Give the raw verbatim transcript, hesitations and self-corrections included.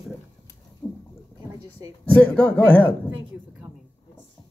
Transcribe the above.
Can I just say, Say, go, go ahead. Thank you for coming. It's